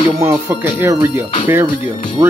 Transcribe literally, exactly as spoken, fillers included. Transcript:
Your motherfucking area, barrier, real.